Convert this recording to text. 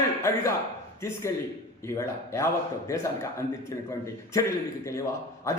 అవిగా తీసుకెళ్ళి ఈవేళ యావత్ దేశానికి అందించినటువంటి చర్యలు మీకు తెలియవా? అది.